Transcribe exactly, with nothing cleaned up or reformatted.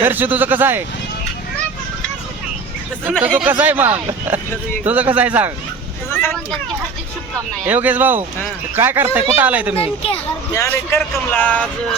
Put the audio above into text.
दर्शू, तुझं कसं आहे? तुझं कसं आहे मग? तुझं कसं आहे सांग. हार्दिक शुभकामना. योगेश भाऊ, काय करताय? कुठं आलाय तुम्ही? मी आले करकंबला आज.